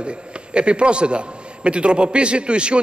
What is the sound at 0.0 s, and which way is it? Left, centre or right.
A man's voice, right.